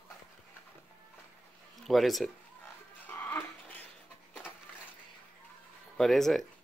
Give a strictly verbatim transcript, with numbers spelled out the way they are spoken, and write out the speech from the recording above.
What is it? What is it?